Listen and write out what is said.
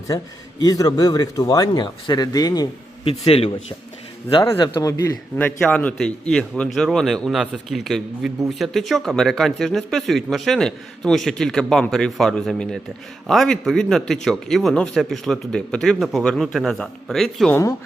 І зробив рихтування всередині підсилювача. Зараз автомобіль натягнутий і лонжерони у нас, оскільки відбувся тичок, американці ж не списують машини, тому що тільки бампер і фару замінити, а відповідно тичок, і воно все пішло туди. Потрібно повернути назад. При цьому